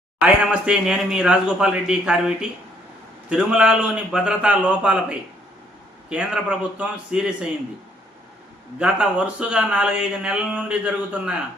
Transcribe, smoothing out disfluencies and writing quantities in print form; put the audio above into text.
Hi, నమస్తే. నేను మీ రాజగోపాల్ రెడ్డి కార్వేటి. తిరుమలలోని భద్రతా లోపాలపై కేంద్ర ప్రభుత్వం సీరియస్ అయింది. గత వరుసగా 4-5 నెలల నుండి జరుగుతున్న